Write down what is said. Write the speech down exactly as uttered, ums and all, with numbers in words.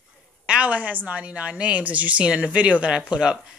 Allah has ninety-nine names, as you've seen in the video that I put up.